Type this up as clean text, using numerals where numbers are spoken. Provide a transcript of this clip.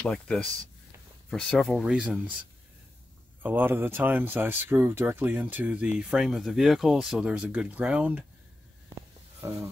Like this for several reasons. A lot of the times I screw directly into the frame of the vehicle, so there's a good ground.